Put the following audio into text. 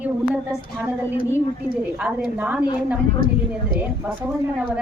ಉನ್ನತ ಸ್ಥಾನದಲ್ಲಿ ನೀವು ಇಟ್ಟಿದ್ದೀರಿ. ಆದರೆ ನಾನು ಏನ್ ನಂಬ್ಕೊಂಡಿದ್ದೀನಿ ಅಂದ್ರೆ ಬಸವಣ್ಣನವರ.